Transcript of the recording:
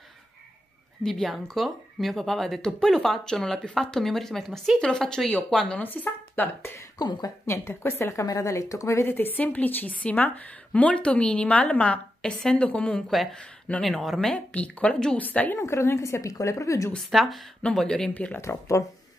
Di bianco. Mio papà aveva detto poi lo faccio, non l'ha più fatto, mio marito mi ha detto ma sì, te lo faccio io, quando non si sa, vabbè. Comunque niente, questa è la camera da letto, come vedete è semplicissima, molto minimal, ma essendo comunque non enorme, piccola, giusta, io non credo neanche sia piccola, è proprio giusta, non voglio riempirla troppo.